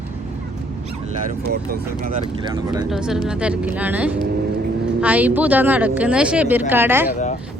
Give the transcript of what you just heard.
എല്ലാരും ഫോട്ടോസ് എടുക്കുന്ന തിരക്കിലാണ് ഇവിടെ. ഫോട്ടോസ് എടുക്കുന്ന തിരക്കിലാണ്. ഐബുദ നടക്കുന്നത് ഷെബീർക്കാടെ.